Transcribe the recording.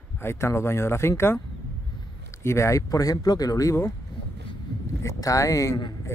Ahí están los dueños de la finca. Y veáis, por ejemplo, que el olivo está en